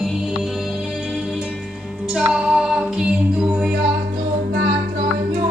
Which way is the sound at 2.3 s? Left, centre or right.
Centre.